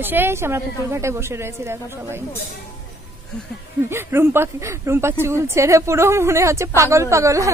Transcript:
শেষ আমরা পুকুর ঘাটে বসে রয়েছি, দেখো সবাই। রুম্পা রুম্পা চুল ছেড়ে পুরো মনে হচ্ছে পাগল পাগল।